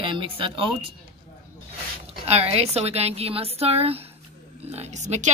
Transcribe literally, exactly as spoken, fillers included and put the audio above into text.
And mix that out. Alright, so we're gonna give him a stir. Nice.